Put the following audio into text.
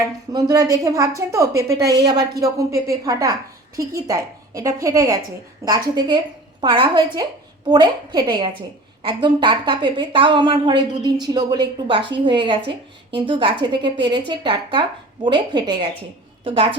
বন্ধুরা দেখে ভাবছেন তো পেঁপেটা এই আবার কীরকম পেঁপে ফাটা, ঠিকই তাই, এটা ফেটে গেছে, গাছে থেকে পাড়া হয়েছে, পড়ে ফেটে গেছে, একদম টাটকা পেঁপে। তাও আমার ঘরে দুদিন ছিল বলে একটু বাসি হয়ে গেছে, কিন্তু গাছে থেকে পেরেছে, টাটকা, পড়ে ফেটে গেছে। তো গাছে।